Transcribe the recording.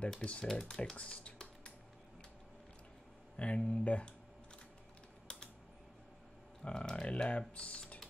That is text, and elapsed.